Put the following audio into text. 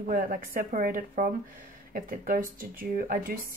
Were like separated from, if they ghosted you, I do